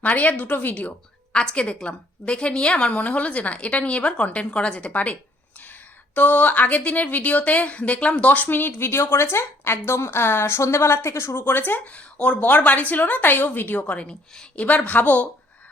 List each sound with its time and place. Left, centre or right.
0.0 s a woman's voice: left
1.3 s a woman's voice: centre
6.1 s a woman's voice: left
11.9 s a woman's voice: left